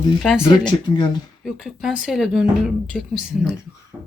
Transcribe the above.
Değil. Penseyle. Direkt çektim geldi. Yok yok, penseyle döndürecek misin dedim. Yok yok.